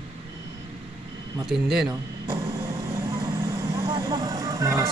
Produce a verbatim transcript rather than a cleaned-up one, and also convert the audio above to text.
Matindi, no? Mga